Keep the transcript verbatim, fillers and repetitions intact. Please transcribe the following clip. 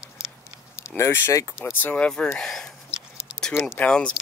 No shake whatsoever. two hundred pounds.